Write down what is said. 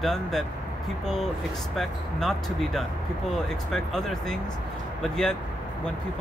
Done that people expect not to be done. People expect other things, but yet when people